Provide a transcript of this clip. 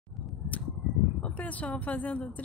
O pessoal fazendo